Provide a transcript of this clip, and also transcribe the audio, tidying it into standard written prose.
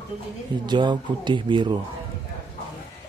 Hijau, putih, biru.